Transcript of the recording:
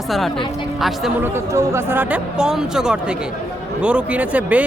হাটে আসছে মূলত চৌগাছার হাটে পঞ্চগড় থেকে। গরু কিনেছে।